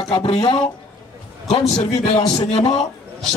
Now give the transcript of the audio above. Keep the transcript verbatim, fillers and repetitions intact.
Brillant comme service de renseignement.